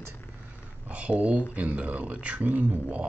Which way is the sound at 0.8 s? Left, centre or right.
Right.